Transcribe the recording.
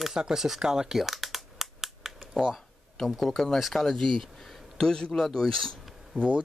Começar com essa escala aqui, ó. Ó, estamos colocando na escala de 2,2 volts.